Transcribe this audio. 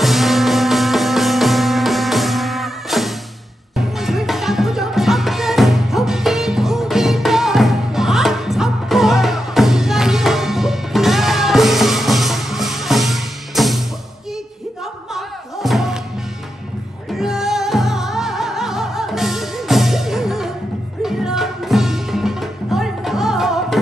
술자 구정 섭든 토끼 두기별 왕 잡고 누가 이놈 토끼 기가 막혀. 헐렁 헐렁 헐렁.